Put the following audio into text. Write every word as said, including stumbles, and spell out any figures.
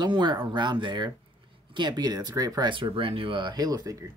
Somewhere around there. You can't beat it. It's a great price for a brand new uh, Halo figure.